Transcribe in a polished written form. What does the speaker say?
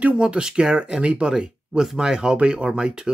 I don't want to scare anybody with my hobby or my tool.